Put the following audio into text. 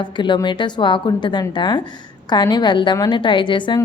Kilometres walk ఉంటుందంట. కానీ వెళ్దామని ట్రై చేసాం.